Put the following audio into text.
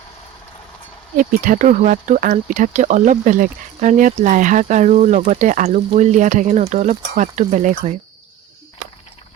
এই পিঠাটোৰ সোৱাদটো আন পিঠাতকৈ অলপ বেলেগ, কাৰণ ইয়াত লাইশাক আৰু লগতে আলু বইল দিয়া থাকে ন, তো অলপ সোৱাদটো বেলেগ হয়।